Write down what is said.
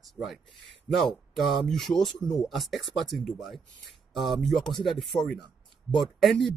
Right. Now, you should also know, as expats in Dubai, you are considered a foreigner, but any